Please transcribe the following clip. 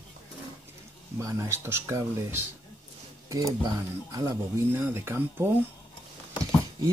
Van a estos cables que van a la bobina de campo. Y